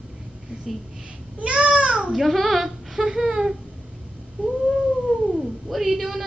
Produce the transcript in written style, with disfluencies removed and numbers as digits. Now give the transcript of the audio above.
Let's see. No! Yeah. Ooh, what are you doing?